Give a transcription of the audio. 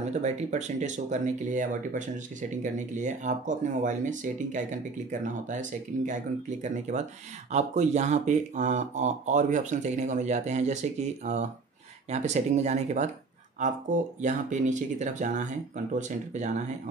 तो battery percentage show करने के लिए या बैटरी परसेंटेज की सेटिंग करने के लिए आपको अपने मोबाइल में सेटिंग के आइकन पे क्लिक करना होता है। सेटिंग के आइकन पर क्लिक करने के बाद आपको यहाँ पे और भी ऑप्शन देखने को मिल जाते हैं, जैसे कि यहाँ पे सेटिंग में जाने के बाद आपको यहाँ पे नीचे की तरफ जाना है, कंट्रोल सेंटर पे जाना है।